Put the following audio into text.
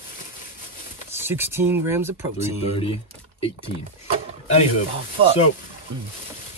16 grams of protein. 330, 18. Anywho, Oh, fuck. So.